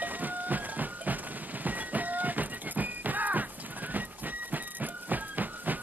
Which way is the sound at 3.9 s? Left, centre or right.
Right.